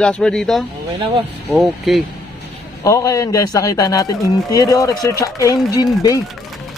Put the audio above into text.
Jasper dito? Okay na, boss. Okay. Okay yan guys, nakita natin interior, exterior, tsaka engine bay.